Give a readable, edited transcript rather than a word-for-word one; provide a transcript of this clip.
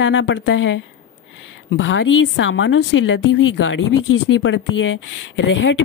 लाना पड़ता है, भारी सामानों से लदी हुई गाड़ी भी खींचनी पड़ती है, रहट।